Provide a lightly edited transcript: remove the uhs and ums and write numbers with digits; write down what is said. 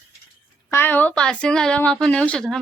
काय हो, पासिंग झालं मग आपण नेऊ शकतो ना.